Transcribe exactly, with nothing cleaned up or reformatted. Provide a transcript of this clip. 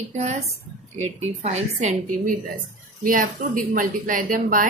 Meters, eighty-five centimeters. We have to multiply them by.